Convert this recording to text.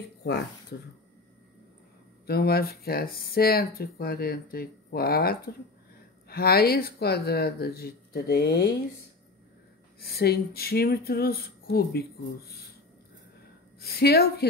4. Então, vai ficar 144 raiz quadrada de 3 centímetros cúbicos. Se eu